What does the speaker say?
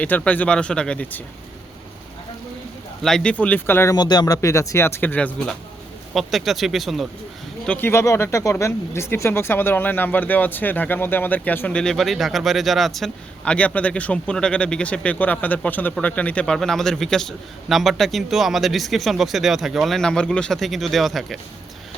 এটার প্রাইসও 1200 টাকায় দিচ্ছি। Light deep olive কালারের মধ্যে আমরা পেয়ে যাচ্ছি আজকের ড্রেসগুলো, প্রত্যেকটা থ্রি পিস সুন্দর। তো কীভাবে অর্ডারটা করবেন, ডিসক্রিপশন বক্সে আমাদের অনলাইন নাম্বার দেওয়া আছে। ঢাকার মধ্যে আমাদের cash on delivery, ঢাকার বাইরে যারা আছেন আগে আপনাদেরকে সম্পূর্ণ টাকাটা বিকাশে পে করে আপনাদের পছন্দের প্রোডাক্টটা নিতে পারবেন। আমাদের বিকাশ নাম্বারটা কিন্তু আমাদের ডিসক্রিপশন বক্সে দেওয়া থাকে, অনলাইন নাম্বারগুলোর সাথে কিন্তু দেওয়া থাকে।